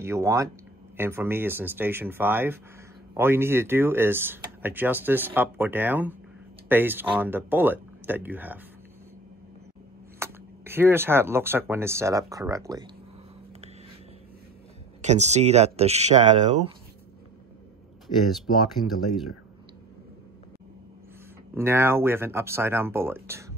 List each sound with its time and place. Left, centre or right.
0.0 s speech: centre
10.1 s speech: centre
15.0 s speech: right
18.1 s speech: left
21.5 s speech: centre